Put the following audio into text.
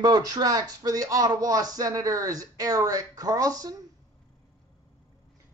Rainbow Tracks for the Ottawa Senators, Erik Karlsson.